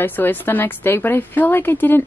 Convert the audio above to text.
So it's the next day, but I feel like I didn't